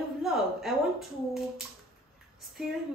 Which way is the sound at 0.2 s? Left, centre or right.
Centre.